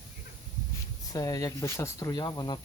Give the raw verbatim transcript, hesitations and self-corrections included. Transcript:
Це якби ця струя, вона.